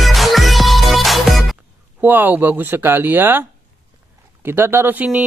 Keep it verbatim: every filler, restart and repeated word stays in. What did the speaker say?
Wow, bagus sekali ya. Kita taruh sini.